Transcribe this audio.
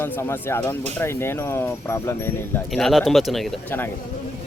ಒಂದು ಸಮಸ್ಯೆ, ಅದೊಂದು ಬಿಟ್ರೆ ಇನ್ನೇನು ಪ್ರಾಬ್ಲಮ್ ಏನಿಲ್ಲ. ಇನ್ನೆಲ್ಲ ತುಂಬ ಚೆನ್ನಾಗಿದೆ. ಚೆನ್ನಾಗಿದೆ.